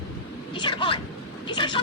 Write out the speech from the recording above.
কিসের ভয়? কিসের?